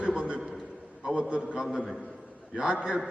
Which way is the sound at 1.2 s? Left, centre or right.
Right.